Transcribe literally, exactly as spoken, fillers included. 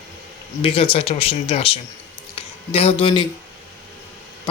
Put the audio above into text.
বিকাল চারটা পাঁচটার দিকে আসে। দেখা দৈনিক।